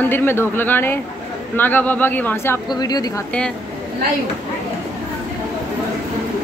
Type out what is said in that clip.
मंदिर में धोख लगाने नागा बाबा की, वहाँ से आपको वीडियो दिखाते हैं लाइव।